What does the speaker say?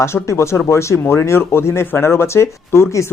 62 বছর বয়সী মরিনিওর অধীনে ফেনারবাচে তুর্কি